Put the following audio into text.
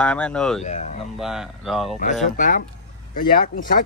Mấy anh ơi. Dạ. 53 rồi ok. Mã số 8. Cái giá cũng 6.